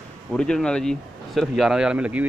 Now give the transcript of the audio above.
Original है जी, सिर्फ 11 रियाल में लगी हुई।